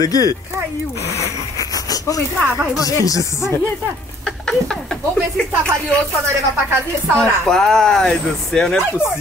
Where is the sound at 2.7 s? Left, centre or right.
Left.